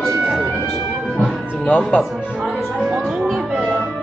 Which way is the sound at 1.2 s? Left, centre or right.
Left.